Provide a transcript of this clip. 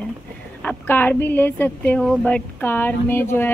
आप कार भी ले सकते हो, बट कार में जो है।